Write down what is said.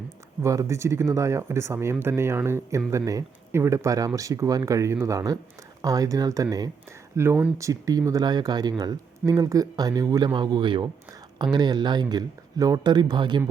വർദ്ധിച്ചിരിക്കുന്നതായ ഒരു സമയം തന്നെയാണ് എന്ന് തന്നെ ഇവിടെ പരാമർശിക്കുവാൻ കഴിയുന്നതാണ്. ആയതിനാൽ തന്നെ ലോൺ, ചിട്ടി മുതലായ കാര്യങ്ങൾ നിങ്ങൾക്ക് അനുകൂലമാകുകയോ അങ്ങനെയല്ല എങ്കിൽ ലോട്ടറി ഭാഗ്യം.